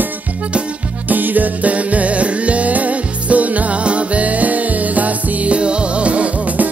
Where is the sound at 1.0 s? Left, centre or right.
Right.